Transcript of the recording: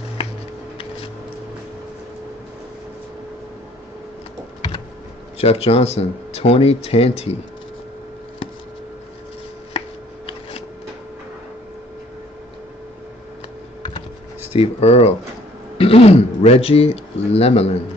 Jeff Johnson, Tony Tanti. Steve Earle, Reggie Lemelin.